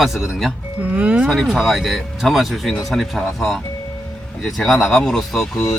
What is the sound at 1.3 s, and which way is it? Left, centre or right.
Speech, centre.